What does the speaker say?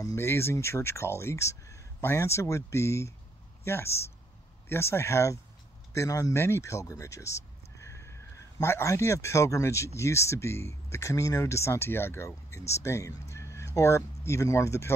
Amazing church colleagues, my answer would be yes. Yes, I have been on many pilgrimages. My idea of pilgrimage used to be the Camino de Santiago in Spain, or even one of the